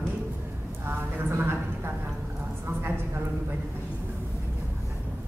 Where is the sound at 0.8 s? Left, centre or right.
Right.